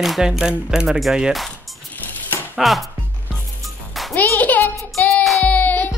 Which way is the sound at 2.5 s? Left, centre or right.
Centre.